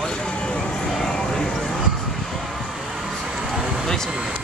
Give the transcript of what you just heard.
Thanks anyway.